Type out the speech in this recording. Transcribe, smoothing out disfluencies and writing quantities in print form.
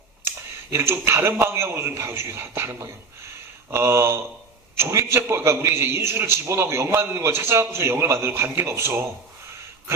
얘를 좀 다른 방향으로 좀 봐주게. 다른 방향. 조립제법, 그러니까 우리 이제 인수를 집어넣고 0 만드는 걸 찾아갖고서 0을 만드는 관계는 없어.